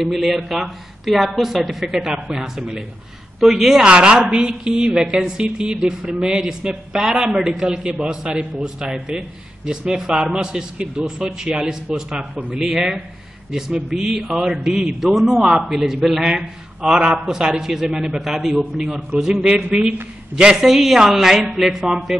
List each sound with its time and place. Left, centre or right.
0.0 s a man's voice: centre
12.2 s a man's voice: right
12.5 s a man's voice: centre
20.5 s speech: centre